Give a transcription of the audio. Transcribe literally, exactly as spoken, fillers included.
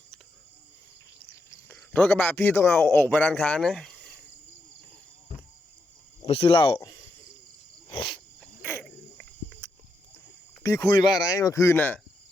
รถกระบะพี่ต้องเอาออกไปร้านค้านะ ไปซื้อเหล้า พี่คุยว่าอะไรเมื่อคืนน่ะ